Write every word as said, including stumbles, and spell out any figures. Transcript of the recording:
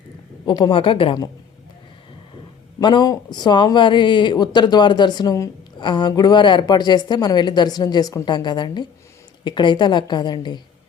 ఉపమాక గ్రామం. మనం స్వామివారి ఉత్తర ద్వార దర్శనం గుడివారు ఏర్పాటు చేస్తే మనం వెళ్ళి దర్శనం చేసుకుంటాం కదండి. ఇక్కడైతే అలా కాదండి.